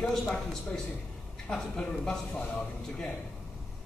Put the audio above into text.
Goes back to this basic caterpillar and butterfly argument again.